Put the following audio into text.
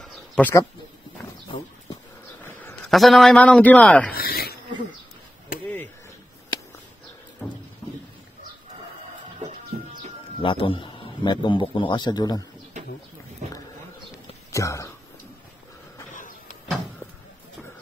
First cut. Kasi na ngay Manong Jimar. Laton. Met umbok kuno ka sa julan. Jar.